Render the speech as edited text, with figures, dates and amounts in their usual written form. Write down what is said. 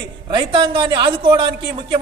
రైతాంగాన్ని ఆదుకోవడానికి ముఖ్యమంత్రి.